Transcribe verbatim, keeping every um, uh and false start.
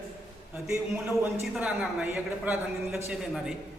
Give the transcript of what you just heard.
ते मुलं वंचित राहणार नाही याकडे प्राधान्याने लक्ष देणार आहे.